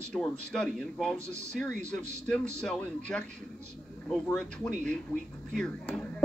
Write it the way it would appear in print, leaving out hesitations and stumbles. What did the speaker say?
Storm study involves a series of stem cell injections over a 28-week period.